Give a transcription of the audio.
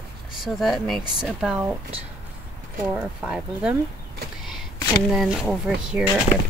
So that makes about 4 or 5 of them. And then over here I've